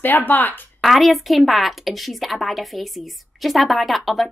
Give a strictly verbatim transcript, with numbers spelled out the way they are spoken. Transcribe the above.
They're back. Aria's came back and she's got a bag of faces. Just a bag of other